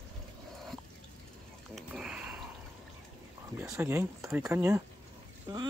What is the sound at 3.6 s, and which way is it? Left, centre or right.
Speech, centre.